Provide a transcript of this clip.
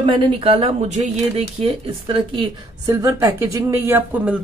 मैंने निकाला, मुझे ये देखिए इस तरह की सिल्वर पैकेजिंग में ये आपको मिलता।